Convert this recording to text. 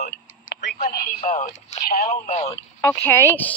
Frequency mode. Channel mode. Okay.